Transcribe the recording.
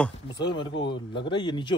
मुस्तफ़ा मेरे को लग रहा है ये नीचे।